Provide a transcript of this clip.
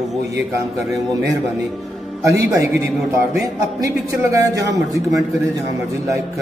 वो ये काम कर रहे हैं, वो मेहरबानी अली भाई की डीपी उतार दें, अपनी पिक्चर लगाएं, जहां मर्जी कमेंट करें, जहां मर्जी लाइक।